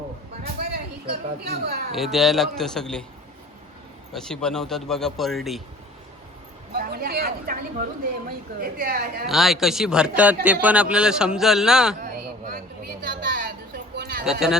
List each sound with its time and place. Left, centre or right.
0.4 s music: right
1.9 s speech: centre
4.1 s speech: centre
6.7 s speech: right
9.2 s speech: centre
11.9 s a sound: right
14.3 s speech: centre